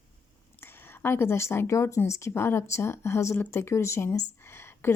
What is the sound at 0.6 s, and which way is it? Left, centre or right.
Speech, left.